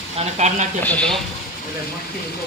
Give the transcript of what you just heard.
આને કાઢ નાખીએ કચરો, એટલે મસ્તી.